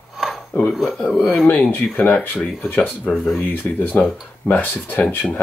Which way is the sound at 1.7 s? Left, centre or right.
Left.